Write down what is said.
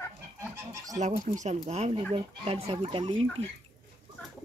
El agua es muy saludable, luego darles agüita limpia.